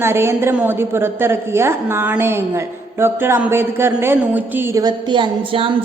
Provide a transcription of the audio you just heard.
നരേന്ദ്രമോദി പുറത്തിറക്കിയ നാണയങ്ങൾ. ഡോക്ടർ അംബേദ്കറിന്റെ 125-ാം.